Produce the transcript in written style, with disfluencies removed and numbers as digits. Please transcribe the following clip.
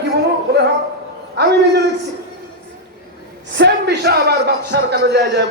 কি বলবো? বলে হ্যাঁ, আমি নিজে দেখছি। সেম বিষয় আবার বাদশার কানে যায় যায়।